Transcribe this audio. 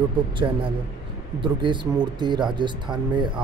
YouTube channel Durgesh Murti Rajasthan में।